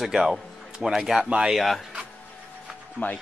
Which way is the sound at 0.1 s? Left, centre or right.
Centre.